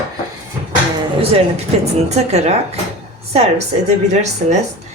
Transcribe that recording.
Üzerine pipetini takarak servis edebilirsiniz.